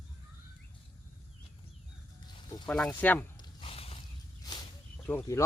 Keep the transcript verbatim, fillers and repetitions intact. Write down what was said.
ปลูกฝรั่งแซม ช่วงที่